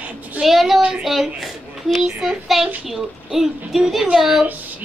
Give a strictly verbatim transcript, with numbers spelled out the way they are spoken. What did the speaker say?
Manners and please and thank you. And do you know?